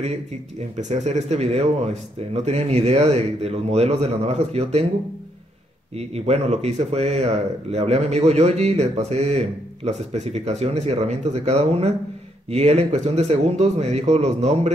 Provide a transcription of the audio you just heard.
Empecé a hacer este video, no tenía ni idea de los modelos de las navajas que yo tengo. Y bueno, lo que hice fue, le hablé a mi amigo Yoyi, le pasé las especificaciones y herramientas de cada una, y él en cuestión de segundos me dijo los nombres.